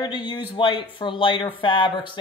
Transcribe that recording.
To use white for lighter fabrics.